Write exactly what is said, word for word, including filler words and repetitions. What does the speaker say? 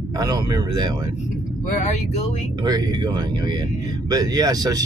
I don't remember that one. Where are you going? Where are you going? Oh yeah. But yeah, so she.